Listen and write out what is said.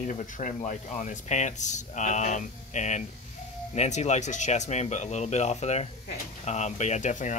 Need of a trim like on his pants, and Nancy likes his chest, man, but a little bit off of there. Okay. But yeah, definitely.